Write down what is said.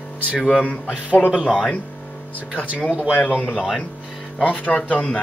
I follow the line, so cutting all the way along the line. After I've done that,